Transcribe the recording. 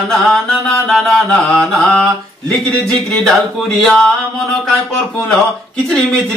ନା, ନା, ନା। ଲିକିରି ଝିକିରି ଡାଲକୁରିଆ, ମନ କାଏ ପରଫୁଲ, କିଚିରି ମିଚିରି।